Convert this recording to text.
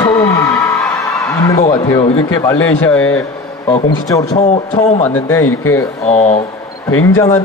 처음 있는 것 같아요. 이렇게 말레이시아에 공식적으로 처음 왔는데 이렇게 굉장한.